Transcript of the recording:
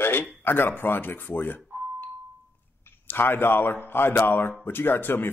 I got a project for you. High dollar, high dollar, but you got to tell me.